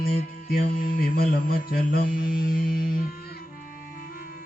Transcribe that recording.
નિત્યં વિમલમચલમ.